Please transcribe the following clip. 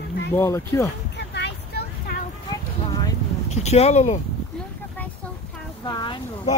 Bola aqui, ó. Nunca vai soltar o parquinho. Vai, meu. Que que é, Lolo? Nunca vai soltar o Vai, meu.